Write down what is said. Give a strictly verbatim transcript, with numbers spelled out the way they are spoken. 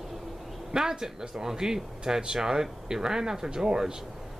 That's it, Mister Monkey, Ted shouted. He ran after George.